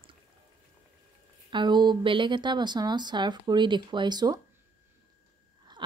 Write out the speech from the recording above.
আৰু বেলেগ এটা বাচনত ছাৰ্ভ কৰি দেখুৱাইছোঁ।